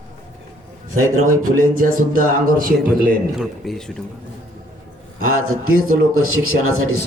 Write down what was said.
सावित्रीबाई फुलेंच्या सुद्धा अंगावर शेण फेकलं यांनी. आज तेच लोक शिक्षणासाठी.